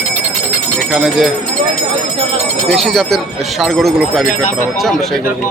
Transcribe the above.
এখানে যে দেশি জাতের ষাঁড় গরুগুলো প্রায় বিক্রয় করা হচ্ছে, আমরা সেই গরুগুলো।